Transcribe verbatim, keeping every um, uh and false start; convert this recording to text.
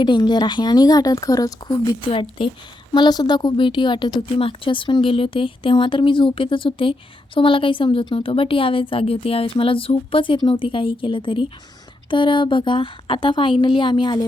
Danger आहे आणि घाटात खरंच खूप भीती वाटते. मलासुद्धा खूप भीती वाटत होती. मागच्याच पण गेले होते तेव्हा तर मी झोपेतच होते, सो मला काही समजत नव्हतं. बट यावेळेस जागी होते, यावेळेस मला झोपच येत नव्हती काही केलं तरी. तर बघा, आता फायनली आम्ही आले.